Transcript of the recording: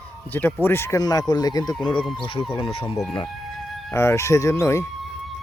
যেটা পরিষ্কার না করলে কিন্তু কোনো রকম ফসল ফলানো সম্ভব না। আর সেজন্যই।